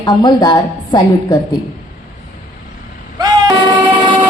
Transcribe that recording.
अंमलदार salute करतील.